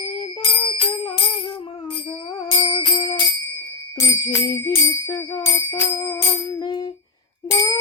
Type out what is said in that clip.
दाटला ग माझा गळा. तुझे गीत गाता आंबे.